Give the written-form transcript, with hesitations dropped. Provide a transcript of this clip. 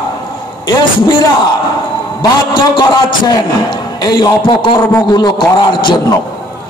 এসপিরা বাধ্য করাচ্ছেন এই অপকর্মগুলো করার জন্য।